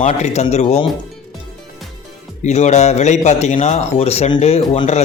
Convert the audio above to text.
மாற்றி தந்துடுவோம். இதோட விலை பார்த்தீங்கன்னா ஒரு செண்டு 1.5.